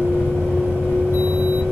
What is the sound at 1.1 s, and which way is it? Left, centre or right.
Vehicle, right.